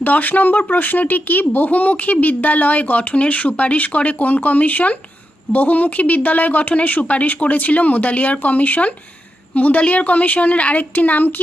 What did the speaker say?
10 নম্বর প্রশ্নটি কি? বহুমুখী বিদ্যালয় গঠনের সুপারিশ করে কোন কমিশন? বহুমুখী বিদ্যালয় গঠনের সুপারিশ করেছিল মুদালিয়ার কমিশন। মুদালিয়ার কমিশনের আরেকটি নাম কি?